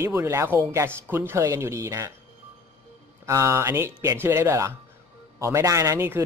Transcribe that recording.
ญี่ปุ่นอยู่แล้วคงจะคุ้นเคยกันอยู่ดีนะฮะ อันนี้เปลี่ยนชื่อได้ด้วยเหรอ อ๋อไม่ได้นะนี่คือ